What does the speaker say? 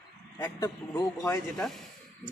একটা রোগ হয় যেটা।